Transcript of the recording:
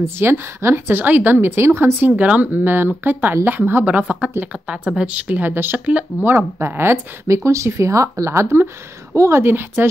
مزيان. غنحتاج أيضا 250 غرام من قطع اللحم هبره فقط اللي قطعتها بهذا الشكل هذا، شكل مربعات ما يكونش فيها العظم. وغادي نحتاج.